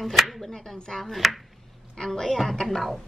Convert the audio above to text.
Ăn thử bữa nay coi sao ha. Ăn với canh bầu.